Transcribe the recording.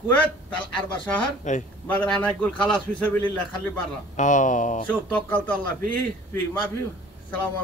الكويت 4 شهر. اي. بعدين أنا أقول خلاص في سبيل الله خلي برا. شوف توكلت الله فيه في ما فيه. السلام.